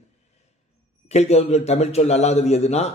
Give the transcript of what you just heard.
கீழ்கண்டவற்றுள் தமிழ் சொல் அல்லாதது எதுனா?